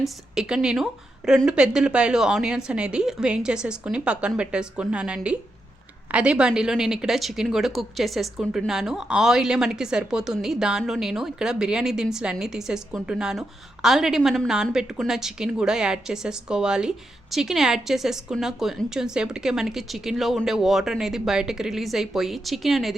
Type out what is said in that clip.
ఇక్కడ నేను 2 పెద్ద ఉల్లిపాయలు ఆనియన్స్ అనేది వేయించేసేసుకుని పక్కన పెట్టేసుకుంటున్నానండి. అదే బండిలో నేను ఇక్కడ చికెన్ కూడా కుక్ చేసేసుకుంటున్నాను. ఆయిలే మనకి సరిపోతుంది. దానిలో నేను ఇక్కడ బిర్యానీ దినుసులు అన్నీ తీసేసుకుంటున్నాను. ఆల్రెడీ మనం నానబెట్టుకున్న చికెన్ కూడా యాడ్ చేసేసుకోవాలి. చికెన్ యాడ్ చేసేసుకున్న కొంచెం సేపటికే మనకి చికెన్లో ఉండే వాటర్ అనేది బయటకు రిలీజ్ అయిపోయి చికెన్ అనేది